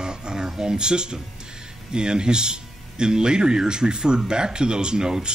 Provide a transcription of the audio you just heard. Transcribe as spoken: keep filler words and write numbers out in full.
On our home system. And he's, in later years, referred back to those notes.